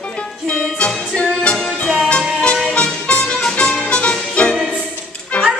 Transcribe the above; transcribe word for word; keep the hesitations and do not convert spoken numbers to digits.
With kids today. Kids. I